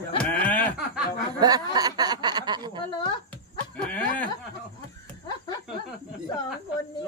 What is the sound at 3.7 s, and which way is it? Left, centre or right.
Snicker, centre.